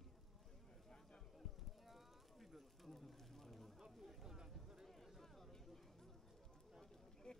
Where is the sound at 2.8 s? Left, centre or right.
Centre.